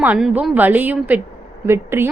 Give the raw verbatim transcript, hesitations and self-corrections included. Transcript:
அன்பும் வலியும் வெற்றியும்.